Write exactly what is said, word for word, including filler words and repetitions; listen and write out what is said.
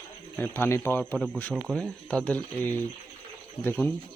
পানি পাওয়ার পরে গোসল করে। তাদের এই দেখুন।